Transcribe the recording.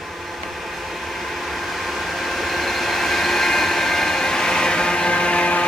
(no speech)